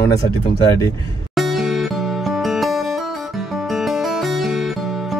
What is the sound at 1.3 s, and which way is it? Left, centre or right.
Music, centre.